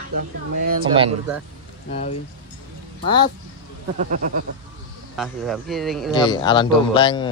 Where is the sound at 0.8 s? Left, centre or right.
Centre.